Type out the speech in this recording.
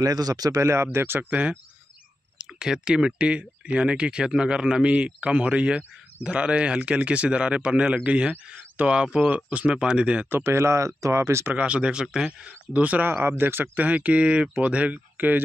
तो सबसे पहले आप देख सकते हैं खेत की मिट्टी, यानी कि खेत में अगर नमी कम हो रही है, दरारें हल्की हल्की सी दरारें पड़ने लग गई हैं, तो आप उसमें पानी दें। तो पहला तो आप इस प्रकार से देख सकते हैं। दूसरा आप देख सकते हैं कि पौधे के।